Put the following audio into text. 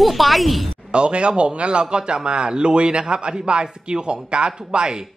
ทั่วไป โอเคครับผม งั้นเราก็จะมาลุยนะครับ อธิบาย skill ของการ์ดทุกใบ